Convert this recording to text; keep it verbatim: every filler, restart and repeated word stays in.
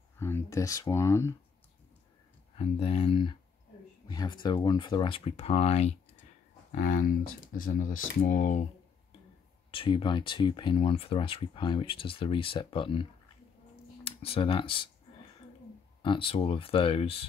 and this one, and then we have the one for the Raspberry Pi, and there's another small two by two pin one for the Raspberry Pi, which does the reset button. So that's that's all of those.